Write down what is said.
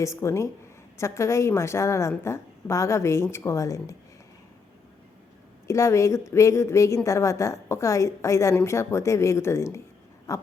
వేసుకొని చక్కగా ఈ మసాలాలంతా బాగా వేయించుకోవాలండి. ఇలా వేగిన తర్వాత ఒక 5-6 నిమిషాలు పోతే వేగుతుందండి.